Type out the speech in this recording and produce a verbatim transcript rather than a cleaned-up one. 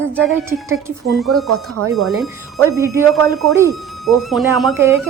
জায়গায় ঠিকঠাক কি ফোন করে কথা হয় বলেন? ওই ভিডিও কল করি, ও ফোনে আমাকে রেখে।